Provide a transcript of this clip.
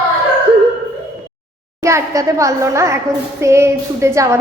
আটকাতে পারলো না, এখন সে ছুটেছে আমাদের।